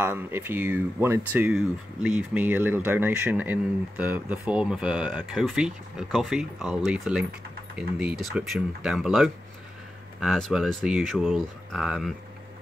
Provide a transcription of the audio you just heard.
If you wanted to leave me a little donation in the form of a coffee, I'll leave the link in the description down below, as well as the usual.